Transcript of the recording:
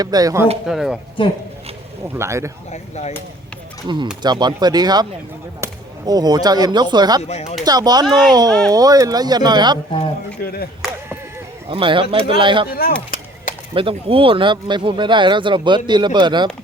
ได้ฮอตเท่าไหร่วะ 7 โอ้หลายเด้อ เจ้าบอลเปิดดีครับ โอ้โห เจ้าเอ็มยกสวยครับ เจ้าบอลโอ้โหละเอียดหน่อยครับ แต้ม เอาใหม่ครับไม่เป็นไรครับ ไม่ต้องพูดนะครับ ไม่พูดไม่ได้นะครับสำหรับเบิร์ตตีนระเบิดนะครับ